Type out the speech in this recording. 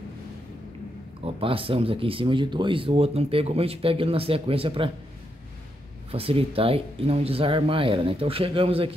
Ó, passamos aqui em cima de dois, o outro não pegou, mas a gente pega ele na sequência para facilitar e não desarmar ela, né? Então chegamos aqui.